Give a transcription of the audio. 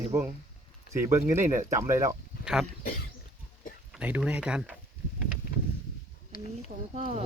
เบิ้ง สีเบิ้งอยู่นี่เนี่ยจำได้แล้ว ครับ ไหนดูนะอาจารย์ อันนี้ของพ่อ